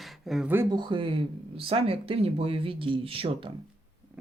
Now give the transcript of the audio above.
Вибухи, самі активні бойові дії. Що там?